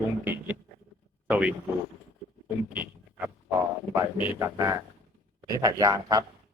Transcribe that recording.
บุ้งกี่ สวิงบูมบุ้งกี่นะครับพร้อมใบมีดด้านหน้า อันนี้แท็กยางครับ